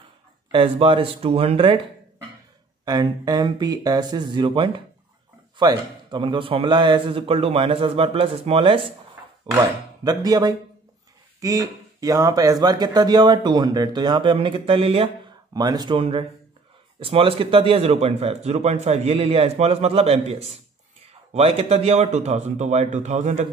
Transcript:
S bar is 200 and MPS is 0.5। तो अपन के पास formula है S is equal to minus S bar plus small s y। रख दिया भाई कि यहाँ पे एस बार कितना दिया हुआ है 200, तो यहाँ पे हमने कितना ले लिया -200। स्मॉल एस कितना दिया 0.5, 0.5 ये ले लिया, स्मॉल एस मतलब MPS। Y कितना दिया हुआ 2000, तो वाई 2000 रख।